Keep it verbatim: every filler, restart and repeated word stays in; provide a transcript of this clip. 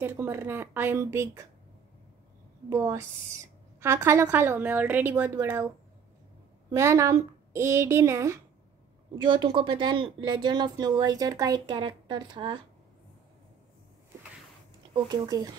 तेरे को मरना है। I am big boss. हाँ खा लो खा लो, मैं ऑलरेडी बहुत बड़ा हूँ। मेरा नाम एडिन है, जो तुमको पता है लेजेंड ऑफ नोवाइजर का एक कैरेक्टर था। Okay okay.